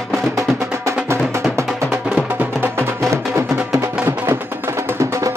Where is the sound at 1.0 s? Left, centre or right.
Right.